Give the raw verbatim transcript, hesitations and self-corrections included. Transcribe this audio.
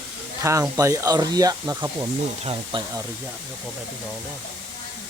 ทางไปอริยะนะครับผมนี่ทางไปอริยะครับพ่อแม่พี่น้องเนาะ